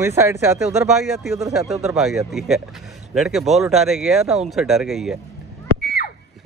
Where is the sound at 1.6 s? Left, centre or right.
Centre.